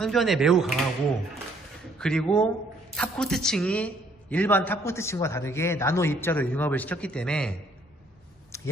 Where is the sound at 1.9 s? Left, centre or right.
Centre.